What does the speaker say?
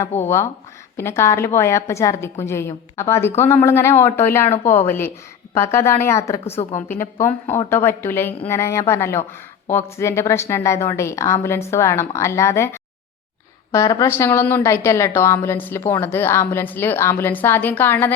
പോവുക. പിന്നെ കാറിൽ പോയാൽ അപ്പം ഛർദ്ദിക്കും ചെയ്യും. അപ്പോൾ അധികം നമ്മളിങ്ങനെ ഓട്ടോയിലാണ് പോവല്. ഇപ്പൊക്കെ അതാണ് യാത്രക്ക് സുഖം. പിന്നെ ഇപ്പം ഓട്ടോ പറ്റൂല, ഇങ്ങനെ ഞാൻ പറഞ്ഞല്ലോ ഓക്സിജൻ്റെ പ്രശ്നം ഉണ്ടായതുകൊണ്ടേ ആംബുലൻസ് വേണം. അല്ലാതെ വേറെ പ്രശ്നങ്ങളൊന്നും ഉണ്ടായിട്ടല്ല കേട്ടോ ആംബുലൻസിൽ പോണത്. ആംബുലൻസ് ആദ്യം കാണുന്നത്.